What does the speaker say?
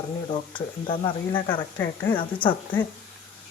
പറഞ്ഞു ഡോക്ടർ. എന്താണെന്നറിയില്ല കറക്റ്റായിട്ട്. അത് ചത്ത്.